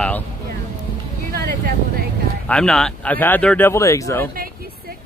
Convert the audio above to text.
Yeah. You're not a deviled egg guy. I'm not. I've had their deviled eggs though. Will it make you sick?